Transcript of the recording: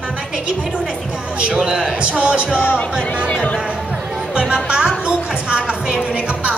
มาไหมไหนหยิบให้ดูหน่อยสิคะ โชว์เลย โชว์โชว์เปิดมาเปิดมา เปิดมาปั๊บรูปคชากับเฟรมอยู่ในกระเป๋า